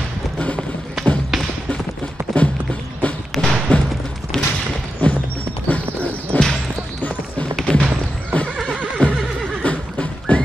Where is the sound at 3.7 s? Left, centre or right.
Left.